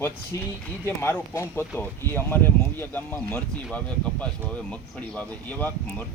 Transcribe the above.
પછી એ જે મારો પંપ હતો એ અમારે મોવિયા ગામમાં મરચી વાવે, કપાસ વાવે, મગફળી વાવે, એવા.